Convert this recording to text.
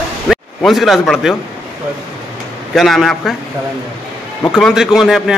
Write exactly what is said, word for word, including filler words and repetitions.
नहीं, कौन सी क्लास में पढ़ते हो? क्या नाम है आपका? मुख्यमंत्री कौन है अपने?